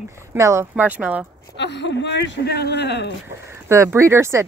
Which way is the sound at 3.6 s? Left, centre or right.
Centre.